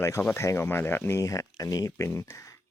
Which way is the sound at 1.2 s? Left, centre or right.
Left.